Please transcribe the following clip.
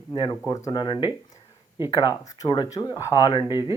నేను కోరుతున్నానండి. ఇక్కడ చూడొచ్చు, హాల్ అండి ఇది.